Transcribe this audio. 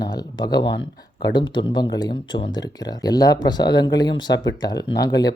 பகவான் கடும் துன்பங்களையும் சுமந்திருக்கிறார். எல்லா பிரசாதங்களையும் சாப்பிட்டால் நாங்கள்